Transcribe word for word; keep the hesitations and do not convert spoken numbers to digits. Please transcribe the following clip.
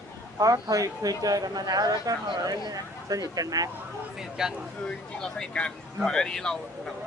เพราะเคยเคยเจอกันมาแล้วแล้วก็มาเล่นเนี่ยสนิทกันไหม สนิทกัน คือจริงๆเราสนิทกันก่อนหน้านี้เราแบบ